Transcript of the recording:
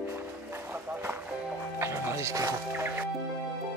I don't know these people.